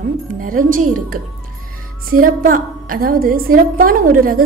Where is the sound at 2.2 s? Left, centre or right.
Right.